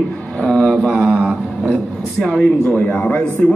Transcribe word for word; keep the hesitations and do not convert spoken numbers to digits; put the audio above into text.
uh, và uh, Ciarin rồi uh, Ryan Stewart.